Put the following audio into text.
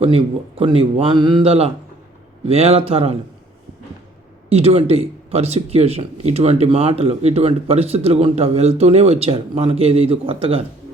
కొన్ని కొన్ని వందల వేల తరాలు ఇటువంటి పర్సిక్యూషన్, ఇటువంటి మాటలు, ఇటువంటి పరిస్థితులు గుంటా వెళ్తూనే వచ్చారు. మనకేది ఇది కొత్త కాదు.